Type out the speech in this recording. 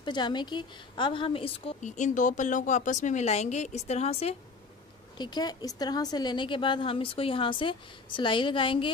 पजामे की। अब हम इसको इन दो पल्लों को आपस में मिलाएंगे इस तरह से, ठीक है। इस तरह से लेने के बाद हम इसको यहाँ से सिलाई लगाएंगे।